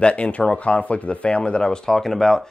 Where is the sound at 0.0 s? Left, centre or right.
Left.